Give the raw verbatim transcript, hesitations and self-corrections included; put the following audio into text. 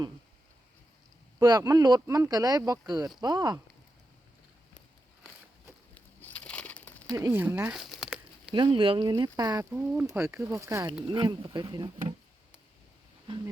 เปลือกมันหลุดมันก็เลยบ่เกิดบ่ นี่อีหยังล่ะ เหลืองเหลืองๆอยู่ในป่าพูนข่อยคือบ่กล้าแนมเข้าไปพี่น้อง